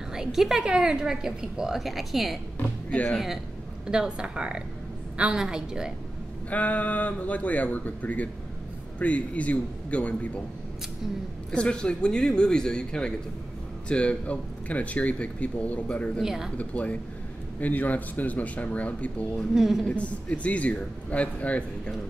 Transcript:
Like, get back out here and direct your people. Okay, I can't. I can't. Adults are hard. I don't know how you do it. Luckily, I work with pretty good, pretty easygoing people. Especially when you do movies, though, you kind of get to kind of cherry pick people a little better than with a play, and you don't have to spend as much time around people, and it's easier. I think. I don't